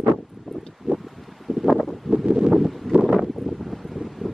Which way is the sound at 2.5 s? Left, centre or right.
Centre.